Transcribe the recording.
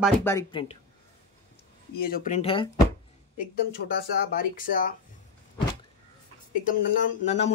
बारीक बारीक प्रिंट, ये जो प्रिंट है एकदम छोटा सा बारीक सा, एकदम नन्ना नन्ना।